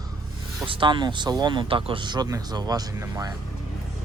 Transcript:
По стану салону також жодних зауважень немає.